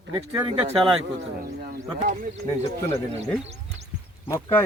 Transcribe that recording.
Next year ఇంకా చాలా అయిపోతుంది. నేను చెప్తున్నా వినండి. మొక్క.